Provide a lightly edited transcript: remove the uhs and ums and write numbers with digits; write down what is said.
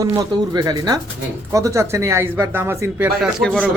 মতো উড়বে খালি না? কত চাচ্ছেন এই আইসবার দামাসিন পেয়ারটা আজকে বড়?